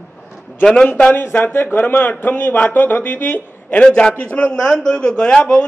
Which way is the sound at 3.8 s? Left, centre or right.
Centre.